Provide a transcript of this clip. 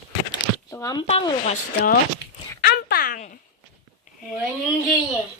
또 안방으로 가시죠. 안방. 뭐 하는 게야?